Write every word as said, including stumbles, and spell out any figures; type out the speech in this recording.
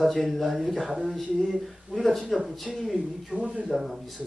제일날 이렇게 하듯이 우리가 진짜 부처님이 우리 교주잖아, 우리.